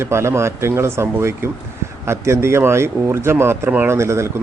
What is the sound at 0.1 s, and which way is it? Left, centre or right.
A man's voice, right.